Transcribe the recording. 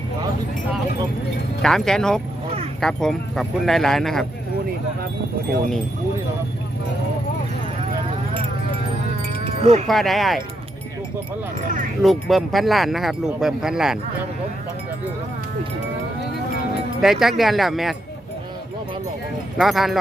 360,000ครับผมขอบคุณหลาย ๆ นะครับ คู่นี้ ลูกพ่อได้ไอ้ ลูกเบิ่มพันล้านนะครับ ลูกเบิ่มพันล้าน ได้จักเดือนแล้วแม่ รอพัน